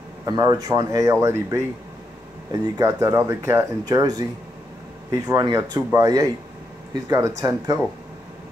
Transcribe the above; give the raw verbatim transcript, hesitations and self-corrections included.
Ameritron A L eighty B. And you got that other cat in Jersey. He's running a two by eight. He's got a ten pill.